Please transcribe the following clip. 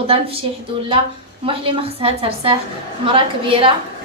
في شي حد ولا. ام حليمة خصها ترتاح، مرا كبيرة.